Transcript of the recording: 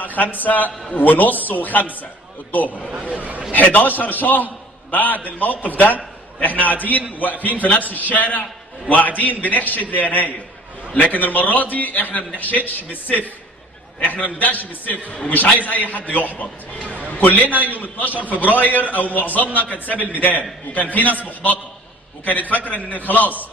5:30 و5 الظهر، 11 شهر بعد الموقف ده إحنا قاعدين واقفين في نفس الشارع وقاعدين بنحشد ليناير، لكن المرة دي إحنا ما بنحشدش بالصفر، إحنا ما بنبدأش بالصفر، ومش عايز اي حد يحبط. كلنا يوم 12 فبراير أو معظمنا كان ساب الميدان، وكان في ناس محبطة وكانت فاكره ان خلاص.